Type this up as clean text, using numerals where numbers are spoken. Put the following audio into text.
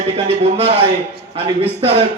ठिकाणी बोलणार आहे आणि विस्तारक.